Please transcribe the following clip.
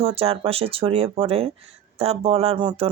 চারপাশে ছড়িয়ে পড়ে তা বলার মতো।